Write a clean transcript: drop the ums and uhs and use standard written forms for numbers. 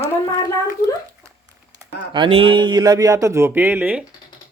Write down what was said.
मामान मारला अरे तुला. आणि हिला बी आता झोप येईल.